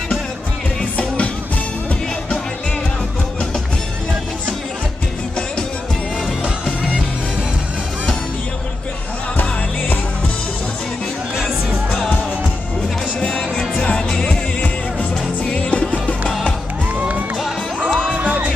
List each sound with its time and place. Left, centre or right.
0.9 s music: left
6.8 s music: right
11.3 s music: centre
13.2 s music: left
15.4 s music: left
18.1 s music: right